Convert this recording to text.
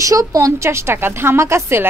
250 টাকা, ধামাকা সেল।